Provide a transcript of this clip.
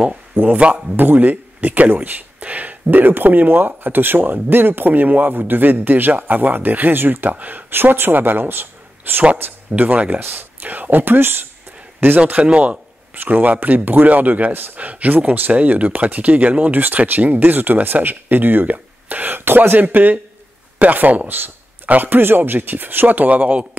Où on va brûler les calories. Dès le premier mois, attention, hein, dès le premier mois, vous devez déjà avoir des résultats, soit sur la balance, soit devant la glace. En plus des entraînements, ce que l'on va appeler brûleurs de graisse, je vous conseille de pratiquer également du stretching, des automassages et du yoga. Troisième P, performance. Alors plusieurs objectifs. Soit on va avoir